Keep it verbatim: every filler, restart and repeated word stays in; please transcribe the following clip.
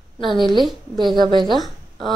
ನಾನಿಲ್ಲಿ ಬೇಗ ಬೇಗ.